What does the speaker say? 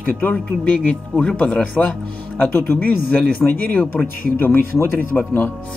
Тоже тут бегает, уже подросла, а тот убийца залез на дерево против их дома и смотрит в окно.